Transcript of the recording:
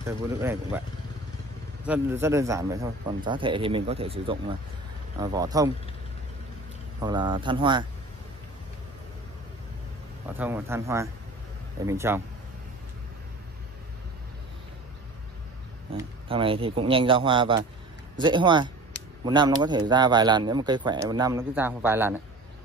Cây vũ nữ này cũng vậy, rất, rất đơn giản vậy thôi. Còn giá thể thì mình có thể sử dụng vỏ thông hoặc là than hoa, vỏ thông và than hoa để mình trồng. Đấy, thằng này thì cũng nhanh ra hoa và dễ hoa. Một năm nó có thể ra vài lần, nếu mà cây khỏe một năm nó cứ ra vài lần ấy.